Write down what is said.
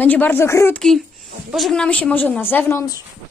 Będzie bardzo krótki. Pożegnamy się może na zewnątrz.